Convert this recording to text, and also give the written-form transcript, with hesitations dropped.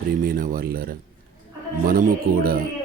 ప్రియమైన వాళ్ళారా, మనము కూడా.